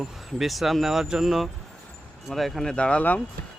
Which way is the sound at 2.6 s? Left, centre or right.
Left.